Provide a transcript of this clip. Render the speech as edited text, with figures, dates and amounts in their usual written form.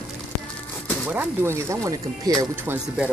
And what I'm doing is I want to compare which one's the better.